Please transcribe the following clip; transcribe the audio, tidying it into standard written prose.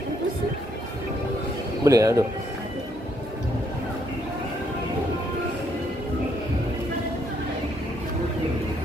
Boleh lah duduk.